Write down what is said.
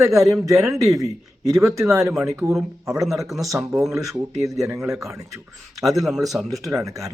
കാര്യം, ജനം TV 24 മണിക്കൂറും അവിടെ നടക്കുന്ന സംഭവങ്ങൾ ഷൂട്ട് ചെയ്ത് ജനങ്ങളെ കാണിച്ചു. അതിൽ നമ്മൾ സന്തുഷ്ടരാണ്. കാരണം